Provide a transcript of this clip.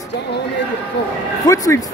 Foot sweeps.